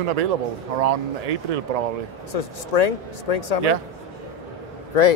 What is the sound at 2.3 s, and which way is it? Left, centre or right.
Speech, left.